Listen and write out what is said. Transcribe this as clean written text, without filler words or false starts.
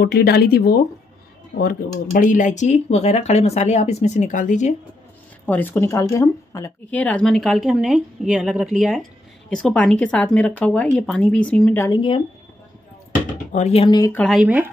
पोटली डाली थी वो, और बड़ी इलायची वगैरह खड़े मसाले आप इसमें से निकाल दीजिए और इसको निकाल के हम अलग, देखिए राजमा निकाल के हमने ये अलग रख लिया है। इसको पानी के साथ में रखा हुआ है, ये पानी भी इसमें डालेंगे हम। और ये हमने एक कढ़ाई में।